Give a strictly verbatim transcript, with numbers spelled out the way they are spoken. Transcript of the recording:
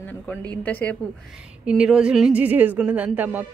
అనుకోండి. ఇంతసేపు ఇన్ని రోజుల నుంచి చేసుకున్నదంతా మా.